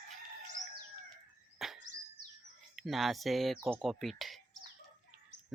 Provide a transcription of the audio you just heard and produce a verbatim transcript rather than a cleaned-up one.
ને આ છે કોકોપીટ.